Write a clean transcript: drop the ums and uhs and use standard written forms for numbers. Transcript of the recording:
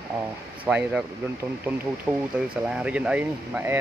ស្វែងរករថយន្តទុនទុនធូធូទៅសាលារៀនអីនេះមក។